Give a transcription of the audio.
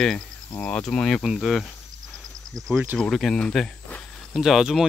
아주머니 분들 이게 보일지 모르겠는데 현재 아주머니.